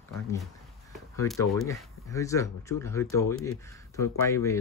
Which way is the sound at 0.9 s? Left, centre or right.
Centre.